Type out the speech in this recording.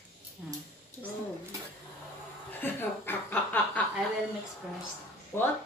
Ah, just Oh. I will mix first. What?